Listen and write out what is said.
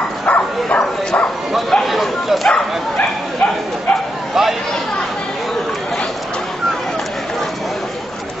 Vai.